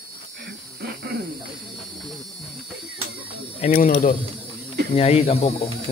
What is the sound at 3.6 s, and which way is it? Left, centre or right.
Mechanisms, left.